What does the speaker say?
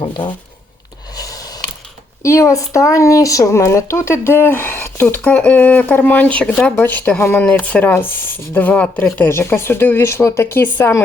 Да. І останній, що в мене тут іде, тут карманчик, да, бачите, гаманець раз, два, три тежика сюди увійшло. Такий самий.